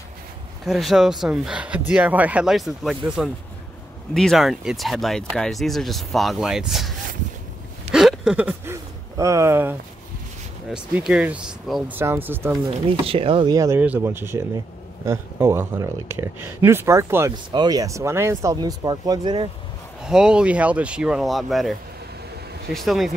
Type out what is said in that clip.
Got ourselves some DIY headlights like this one. These aren't its headlights, guys. These are just fog lights. Speakers, old sound system. Any shit. Oh yeah, there is a bunch of shit in there. Oh well, I don't really care. New spark plugs. Oh yes, when I installed new spark plugs in her, holy hell did she run a lot better. She still needs